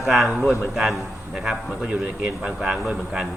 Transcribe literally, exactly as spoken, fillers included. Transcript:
กลางด้วยเหมือนกันนะครับ มันก็อยู่ในเกณฑ์ปานกลางด้วยเหมือนกัน